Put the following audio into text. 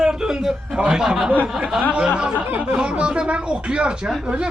Döndür. Normalde ben okuyarken öyle.